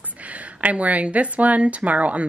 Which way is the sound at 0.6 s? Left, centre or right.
Right.